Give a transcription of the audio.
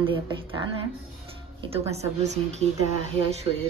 Mandei apertar, né? E tô com essa blusinha aqui da Riachuelo.